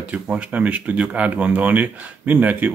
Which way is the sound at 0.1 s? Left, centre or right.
Centre.